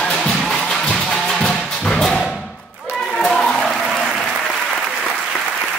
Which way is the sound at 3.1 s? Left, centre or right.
Centre.